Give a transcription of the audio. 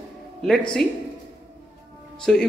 Let's see. So you